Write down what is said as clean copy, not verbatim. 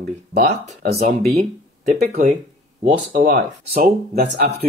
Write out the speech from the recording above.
But a zombie typically was alive. So that's up to